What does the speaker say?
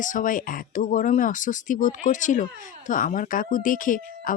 সবাই এত গরমে অস্বস্তি বোধ করছিল, তো আমার কাকু দেখে।